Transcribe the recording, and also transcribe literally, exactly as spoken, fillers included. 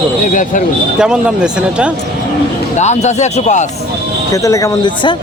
এই ব্যবসার গরু। কেমন দাম দিচ্ছেন এটা? দাম আছে একশো পাঁচ। খেতেলে কেমন দিচ্ছে?